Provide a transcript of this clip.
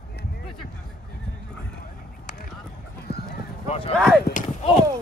Watch out. Hey! Oh!